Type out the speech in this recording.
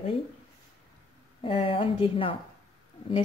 عندي هنا.